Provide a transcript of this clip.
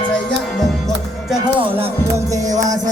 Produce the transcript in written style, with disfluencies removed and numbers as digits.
ชัยมงคลเจ้าพ่อหลักเมืองเทวาชั